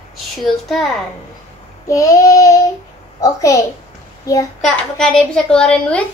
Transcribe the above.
Sultan. Yeay. Oke. Ya. Kak, apakah dia bisa keluarin duit?